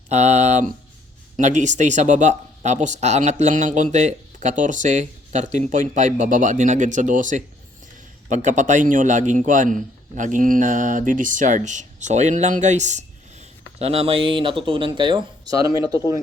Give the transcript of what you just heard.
Nag-i-stay sa baba. Tapos aangat lang ng konti, 14, 13.5, bababa din agad sa 12. Pagkapatay nyo, laging kwan, laging na-discharge. So ayun lang guys. Sana may natutunan kayo. Sana may natutunan.